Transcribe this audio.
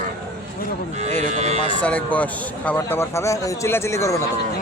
এইরকমই মাস চারেক বয়স। খাবার দাবার খাবে, চিল্লাচিল্লি করবে না তো?